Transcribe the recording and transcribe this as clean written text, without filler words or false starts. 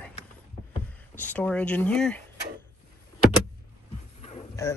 Storage in here. And then